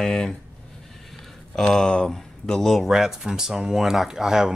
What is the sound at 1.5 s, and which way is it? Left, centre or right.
Speech, centre.